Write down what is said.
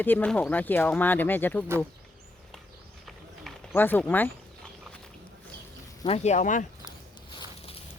ที่มันหกนะเขี่ยออกมาเดี๋ยวแม่จะทุบดู ว่าสุกไหม มาเขี่ยออกมา